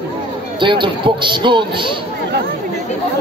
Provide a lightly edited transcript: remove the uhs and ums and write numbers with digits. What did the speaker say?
Dentro de poucos segundos.